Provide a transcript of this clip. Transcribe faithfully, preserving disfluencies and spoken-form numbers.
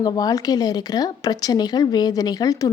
உங்கள் வாழ்க்கையில் இருக்கிற பிரச்சனைகள், வேதனைகள்,